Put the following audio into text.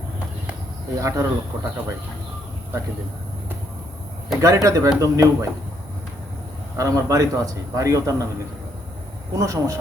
এই 18 লক্ষ টাকা ভাই তাকে দেব। এই গাড়িটা দেবো, একদম নিউ বাইক। আর আমার বাড়ি তো আছে, বাড়িও তার নামে লিখে দেবো, কোনো সমস্যা।